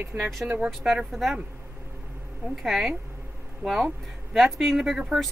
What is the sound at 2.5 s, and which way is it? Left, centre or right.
Speech, centre.